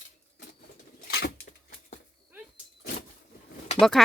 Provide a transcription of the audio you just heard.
บ่